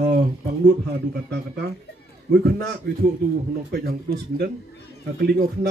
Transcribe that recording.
Pangnud haduh katta katta. Wei khynnah, wei thuh tu nongpeit hangtu syndon. Ha kylli nga u khynnah.